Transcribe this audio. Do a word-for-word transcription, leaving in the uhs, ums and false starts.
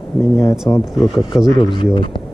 Меняется. Надо только как козырек сделать.